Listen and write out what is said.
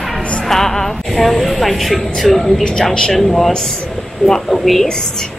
Stuff. Apparently my trip to Bugis Junction was not a waste.